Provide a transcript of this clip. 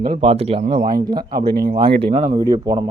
பார்த்துக்கலாமுங்க, வாங்கிக்கலாம். அப்படி நீங்கள் வாங்கிட்டீங்கன்னா நம்ம வீடியோ போட.